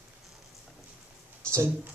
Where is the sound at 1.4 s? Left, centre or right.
Right.